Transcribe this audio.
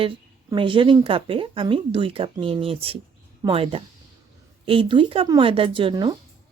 Measuring কাপে আমি 2 cup নিয়ে নিয়েছি ময়দা। এই 2 কাপ ময়দার জন্য